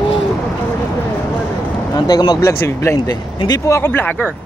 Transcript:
Antay ko mag-vlog si Blind eh. Hindi po ako vlogger.